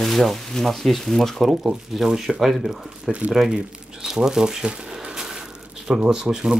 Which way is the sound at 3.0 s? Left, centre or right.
Right.